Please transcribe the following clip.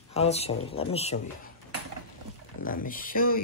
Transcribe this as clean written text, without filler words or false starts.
I'll show you. Let me show you. Let me show you.